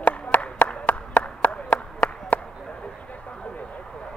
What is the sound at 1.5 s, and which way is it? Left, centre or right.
Clapping, left.